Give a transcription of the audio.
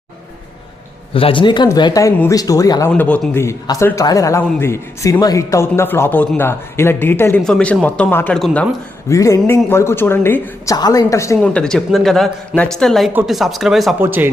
Rajinikanth వేట్టయన్ movie story ఎలా ఉండబోతుంది, అసలు ట్రైలర్ ఎలా ఉంది, సినిమా హిట్ అవుతుందా ఫ్లాప్ అవుతుందా, ఇలా డీటెయిల్డ్ ఇన్ఫర్మేషన్ మొత్తం మాట్లాడుకుందాం. వీడియో ఎండింగ్ వరకు చూడండి, చాలా ఇంట్రెస్టింగ్ ఉంటుంది. చెప్తున్నాను కదా, నచ్చితే లైక్ కొట్టి సబ్స్క్రైబ్ అయ్యి సపోర్ట్ చేయండి.